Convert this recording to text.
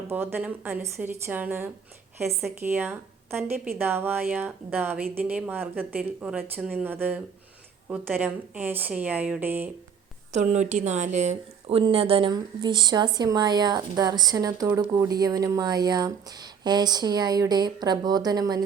പ്രബോധനം അനുസരിച്ചാണ് ഹെസക്കിയ തന്റെ പിതാവായ ദാവീദിന്റെ മാർഗത്തിൽ ഉറച്ചുനിന്നത്? ഉത്തരം ഏശയ്യായുടെ. 94. ഉന്നതനും വിശ്വാസ്യമായ ദർശനത്തോടുകൂടിയവനുമായ ഏശയ്യായുടെ പ്രബോധനമനുസരിച്ചാണ്.